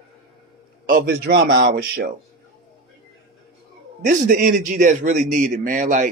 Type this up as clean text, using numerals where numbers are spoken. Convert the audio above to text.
of his Drama Hour show. This is the energy that's really needed, man. Like,